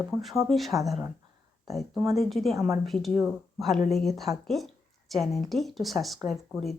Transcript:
সবই সাধারণ। তাই তোমাদের যদি আমার ভিডিও ভালো লেগে থাকে, চ্যানেলটি একটু সাবস্ক্রাইব করে।